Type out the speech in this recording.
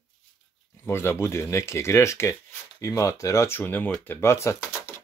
Možda bude neke greške, imate račun, nemojte bacat.